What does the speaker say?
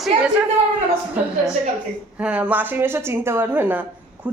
হ্যাঁ, মাসি মেশো চিনতে পারবে না।